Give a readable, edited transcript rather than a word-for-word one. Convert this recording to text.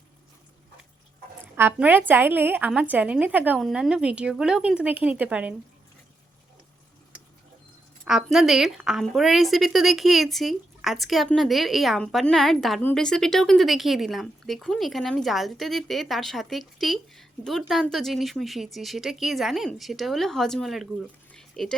আপনারা চাইলে আমার চ্যানেলে থাকা অন্যান্য ভিডিওগুলোও কিন্তু দেখে নিতে পারেন। আপনাদের আমপোড়া রেসিপি তো দেখিয়েছি, আজকে আপনাদের এই আমপান্নার দারুণ রেসিপিটাও কিন্তু দেখিয়ে দিলাম। দেখুন, এখানে আমি জাল দিতে দিতে তার সাথে একটি দুর্দান্ত জিনিস মিশিয়েছি। সেটা কি জানেন? সেটা হলো হজমোলার গুঁড়ো। এটা।